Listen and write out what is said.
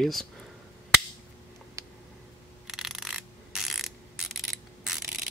These.